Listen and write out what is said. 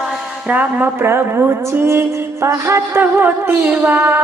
रामप्रभूची पाहत होती वाट.